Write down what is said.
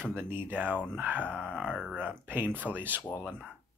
From the knee down are painfully swollen.